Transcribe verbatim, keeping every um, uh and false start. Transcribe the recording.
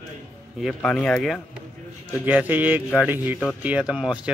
ये पानी आ गया। तो जैसे ये गाड़ी हीट होती है तो मॉइस्चर।